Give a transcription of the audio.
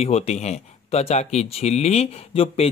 होती हैं। त्वचा की झिल्ली जो।